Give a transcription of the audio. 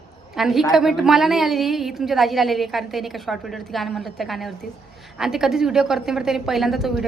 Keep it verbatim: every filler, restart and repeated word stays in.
आणि ही कमेंट मला नाही आलेली, ही तुमच्या दाजीला आलेली आहे, कारण त्यांनी एका शॉर्ट व्हिडिओवरती गाणं म्हणलं त्या गाण्यावरतीच. आणि ते कधीच व्हिडिओ करत नाही, पण त्यांनी पहिल्यांदा तो व्हिडिओ.